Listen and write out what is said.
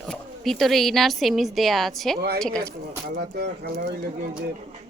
ভিতরে ইনার সেমিস দেয়া আছে, ঠিক আছে। খালা তো খালা হইলে কি যে।